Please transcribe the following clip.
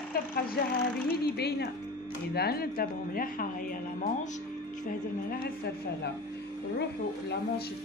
تبقى الجهة هذه اللي باينة. إذا انتبهوا مليحة، هي la manche كيف درنا لها السرفله. نروحوا la manche.